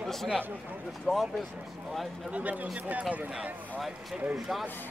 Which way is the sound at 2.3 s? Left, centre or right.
Right.